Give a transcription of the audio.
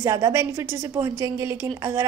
ज़्यादा बेनिफिट्स उसे पहुंचेंगे। लेकिन अगर